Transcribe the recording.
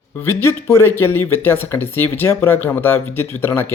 ವಿದ್ಯುತ್ ಪೂರೈಕೆಯಲ್ಲಿ ವ್ಯತ್ಯಾಸ ಖಂಡಿಸಿ ವಿಜಯಪುರ ಗ್ರಾಮದ ವಿದ್ಯುತ್ ವಿತರಣಾ.